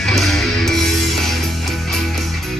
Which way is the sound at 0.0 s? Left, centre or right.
Centre.